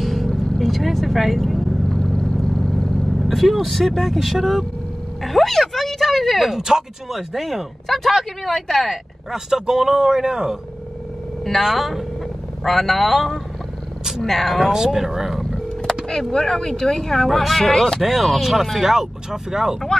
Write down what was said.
Are you trying to surprise me? If you don't sit back and shut up. Who are you fucking talking to? But you talking too much, damn. Stop talking to me like that. I got stuff going on right now. Nah. Right now. Now. I gotta spin around, bro. Babe, what are we doing here? I want my ice cream. Shut up, damn. I'm trying to figure out. I want